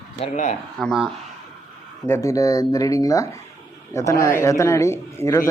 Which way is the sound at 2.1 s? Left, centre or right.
Centre.